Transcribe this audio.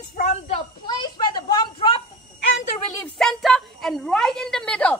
From the place where the bomb dropped and the relief center, and right in the middle.